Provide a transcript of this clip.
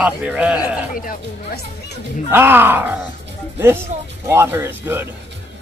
Not be rare. Read out all the rest of the Ah, this water is good.